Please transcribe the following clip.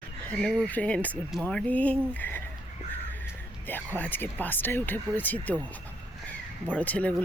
Hello friends, good morning. দেখো আজকে 5টায় উঠে পড়েছি তো, বড় ছেলে।